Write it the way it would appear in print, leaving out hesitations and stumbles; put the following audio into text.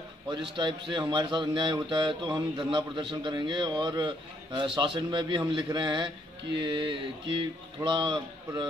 और इस टाइप से हमारे साथ अन्याय होता है तो हम धरना प्रदर्शन करेंगे। और शासन में भी हम लिख रहे हैं कि थोड़ा।